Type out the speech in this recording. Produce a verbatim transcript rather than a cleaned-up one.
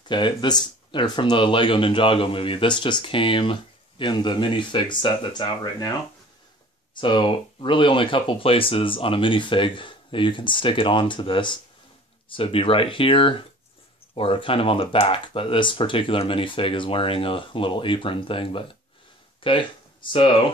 Okay, this, or from the Lego Ninjago movie. This just came in the minifig set that's out right now. So really only a couple places on a minifig that you can stick it onto this. So it'd be right here or kind of on the back, but this particular minifig is wearing a little apron thing. But okay, so.